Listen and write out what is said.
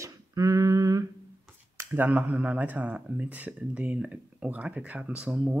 Dann machen wir mal weiter mit den Orakelkarten zum